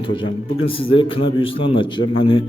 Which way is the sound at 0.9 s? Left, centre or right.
Left.